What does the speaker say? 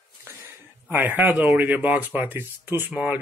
I had already a box, but it's too small.